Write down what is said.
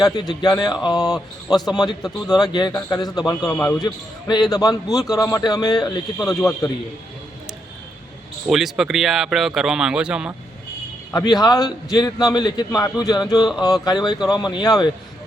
તે જગ્યાને અસામાજિક તત્વો દ્વારા ગેરકાયદેસર દબાણ કરવામાં આવ્યું છે અને એ દબાણ દૂર કરવા માટે અમે લેખિતમાં રજૂઆત કરીએ. પોલીસ પ્રક્રિયા આપણે કરવા માંગો છો આમાં? અભી હાલ જે રીતના અમે લેખિતમાં આપ્યું છે અને જો કાર્યવાહી કરવામાં નહીં આવે.